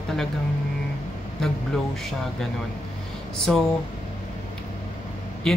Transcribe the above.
Talagang nag-glow siya, ganun. So, yun.